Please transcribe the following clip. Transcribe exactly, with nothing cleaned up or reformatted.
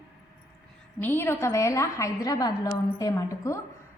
మీరు ఒకవేళ హైదరాబాద్లో ఉంటే మటుకు.